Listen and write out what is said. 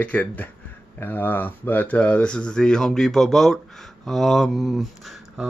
But this is the Home Depot boat.